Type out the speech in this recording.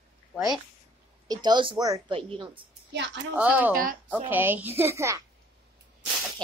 What? It does work, but you don't. Yeah, I don't sound like that. So. Okay. Okay.